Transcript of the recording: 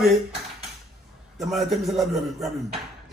The man tell me say Lavi rob him.